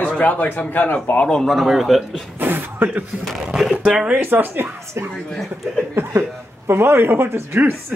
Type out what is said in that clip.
Just grab some kind of bottle and run away with it. But mommy, I want this juice.